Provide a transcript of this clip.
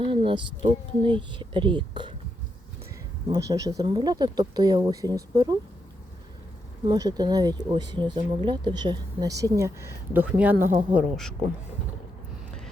На наступний рік. Можна вже замовляти, тобто я осінню зберу. Можете навіть осінню замовляти вже насіння духмяного горошку.